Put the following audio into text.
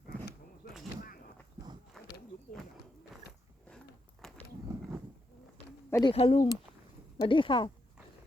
สวัสดีค่ะลุง สวัสดีค่ะ